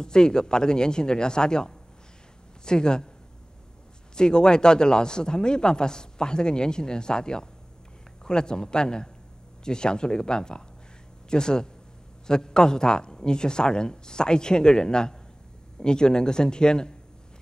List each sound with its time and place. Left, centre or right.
0.0 s speech: left
4.1 s speech: left